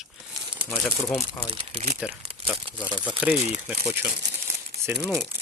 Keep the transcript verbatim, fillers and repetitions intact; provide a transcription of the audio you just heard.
Майже кругом, ай, вітер. Так, зараз закрию їх, не хочу сильно. Ну,